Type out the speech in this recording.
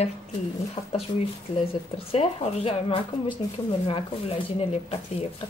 نحطها شوية في الثلاجة ترتاح ونرجع معكم باش نكمل معكم العجينة اللي بقات لي. بقات.